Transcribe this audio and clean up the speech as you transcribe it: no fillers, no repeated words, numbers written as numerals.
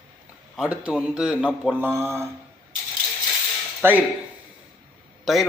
அடுத்து வந்து என்ன போடலாம்? தயிர். தயிர்.